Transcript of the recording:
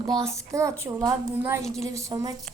Baskın atıyorlar. Bununla ilgili bir sonraki.